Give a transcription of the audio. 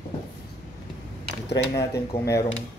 I-try natin kung merong